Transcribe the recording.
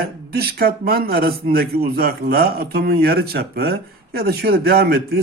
Dış katman arasındaki uzaklığa atomun yarıçapı ya da şöyle devam ettirir.